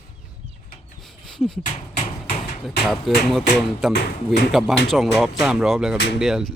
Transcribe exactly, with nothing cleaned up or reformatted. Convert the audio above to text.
แต่ขาบเกินมัวตัวทำวิ่งกลับบ้านสองรอบสามรอบแล้วครับลุงเดีย